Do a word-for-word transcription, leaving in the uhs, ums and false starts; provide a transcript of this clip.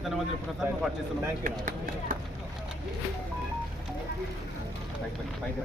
ధన్యవాదాలు తెలుపుతున్నాం సార్. మేము చేస్తున్నాం. Thank you.